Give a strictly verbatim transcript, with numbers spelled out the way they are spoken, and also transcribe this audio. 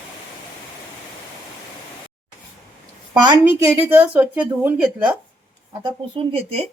पान मी केली तर स्वच्छ धुवून घेतलं, आता पुसून घेते.